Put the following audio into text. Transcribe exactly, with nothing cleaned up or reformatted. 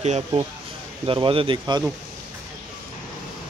कि आपको दरवाज़ा दिखा दूँ।